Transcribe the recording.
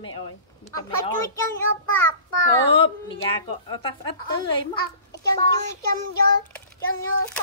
ម៉ែអើយ អជួយចង់យកប៉ាប៉ា ឈប់មីយ៉ាក៏អត់តាស្អិតទៅអីមក ចង់ជួយចាំយកចង់យក។